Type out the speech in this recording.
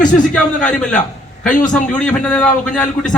വിശ്വസിക്കാവുന്ന കാര്യമല്ല. കഴിഞ്ഞ ദിവസം UDFന്റെ നേതാവ് കുഞ്ഞാലിക്കുട്ടി.